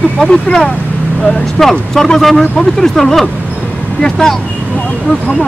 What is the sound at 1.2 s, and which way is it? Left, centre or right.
Speech, centre.